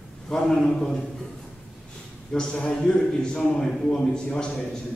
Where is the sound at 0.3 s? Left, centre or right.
Centre.